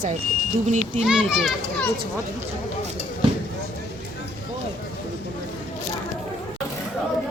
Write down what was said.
2 minute 3 মিনিটে।